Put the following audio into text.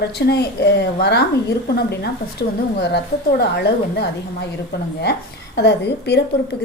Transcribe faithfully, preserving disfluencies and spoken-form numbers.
பிரச்சனை வராமல் இருக்கணும் அப்படின்னா ஃபஸ்ட்டு வந்து உங்கள் ரத்தத்தோட அளவு வந்து அதிகமாக இருக்கணுங்க. அதாவது பிறப்புறுப்புக்கு.